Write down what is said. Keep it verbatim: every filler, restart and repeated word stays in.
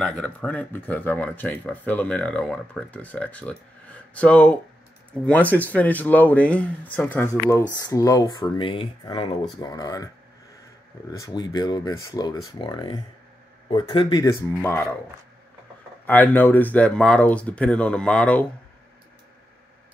Not gonna print it because I wanna change my filament. I don't wanna print this actually. So once it's finished loading, sometimes it loads slow for me. I don't know what's going on. This Weebill a little bit slow this morning. Or it could be this model. I noticed that models, depending on the model,